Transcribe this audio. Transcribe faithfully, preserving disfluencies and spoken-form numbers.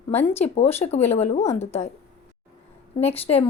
మంచి పోషక విలువలు అందుతాయి. Next day.